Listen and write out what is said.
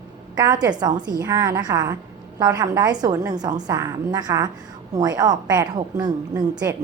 97245 นะคะ เราทำได้ 0123 นะคะ หวยออก 86117